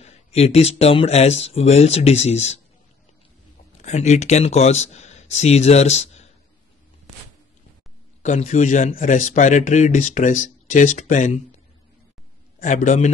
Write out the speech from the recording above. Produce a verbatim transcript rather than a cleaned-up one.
It is termed as Weil's disease and it can cause seizures, confusion, respiratory distress, chest pain, abdominal.